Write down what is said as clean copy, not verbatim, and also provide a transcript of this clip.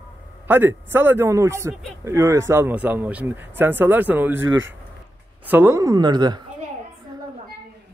Hadi sal hadi onu uçsun. Yok yok, salma salma. Şimdi sen salarsan o üzülür. Salalım mı bunları da? Evet, salalım.